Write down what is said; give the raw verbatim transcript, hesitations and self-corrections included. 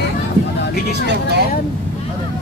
Can you spell dog?